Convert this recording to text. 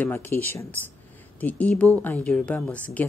Demarcations. The Igbo and Yoruba must get.